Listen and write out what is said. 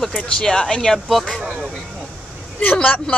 Look at you and your book. My